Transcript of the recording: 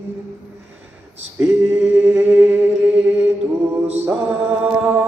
Spiritus.